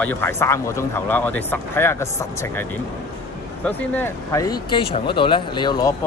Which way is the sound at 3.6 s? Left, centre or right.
Centre.